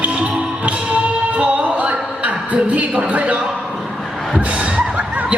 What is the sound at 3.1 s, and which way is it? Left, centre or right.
Speech, right.